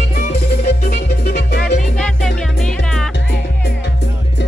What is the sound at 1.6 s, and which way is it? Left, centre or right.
Music, centre.